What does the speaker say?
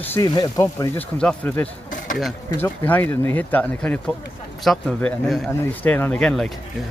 See him hit a bump and he just comes off for a bit. Yeah. He was up behind it and he hit that and it kind of stopped him a bit, and then he's staying on again like. Yeah.